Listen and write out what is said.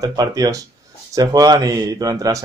Tres partidos se juegan y durante la